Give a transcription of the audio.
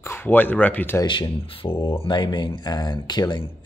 Quite the reputation for maiming and killing.